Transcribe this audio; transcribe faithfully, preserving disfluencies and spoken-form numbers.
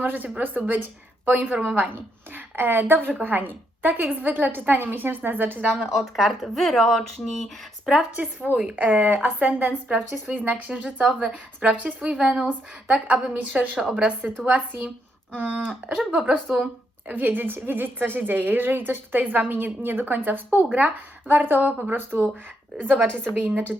Możecie po prostu być poinformowani. E, dobrze, kochani. Tak jak zwykle czytanie miesięczne zaczynamy od kart wyroczni. Sprawdźcie swój e, ascendent, sprawdźcie swój znak księżycowy, sprawdźcie swój Wenus, tak aby mieć szerszy obraz sytuacji, mm, żeby po prostu wiedzieć, wiedzieć, co się dzieje. Jeżeli coś tutaj z Wami nie, nie do końca współgra, warto po prostu zobaczyć sobie inne czytanie.